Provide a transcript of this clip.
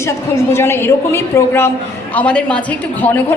খুশবু যেন এরকমই প্রোগ্রাম আমাদের মাঝে একটু ঘন ঘন।